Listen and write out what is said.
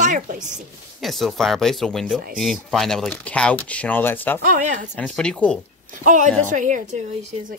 Fireplace scene. Yeah, it's a little fireplace, little window. Nice. You can find that with like a couch and all that stuff. Oh yeah, that's And it's pretty cool. Oh, this right here too. You see, it's like.